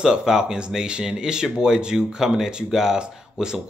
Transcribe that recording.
What's up, Falcons Nation? It's your boy Jew coming at you guys with some